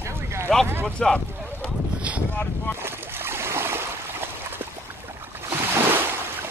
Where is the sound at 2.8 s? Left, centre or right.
Right.